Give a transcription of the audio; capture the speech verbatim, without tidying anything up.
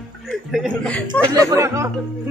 Sablay pa ako.